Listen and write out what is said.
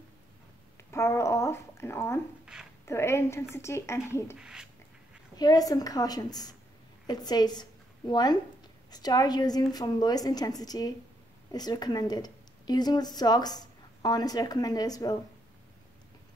Power off and on, the air intensity and heat. Here are some cautions. It says 1. Start using from lowest intensity is recommended. Using with socks on is recommended as well.